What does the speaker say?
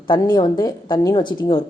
தண்ணியை வந்து தண்ணின்னு வச்சுக்கிட்டீங்க, ஒரு.